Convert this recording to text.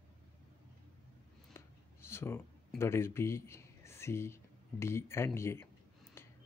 So that is B, C, D and A.